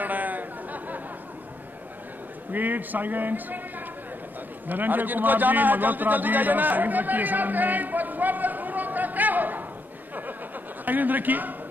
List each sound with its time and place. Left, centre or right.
0.0 s chatter: right
2.5 s a man's voice: right
4.6 s a man's voice: right
10.9 s a man's voice: right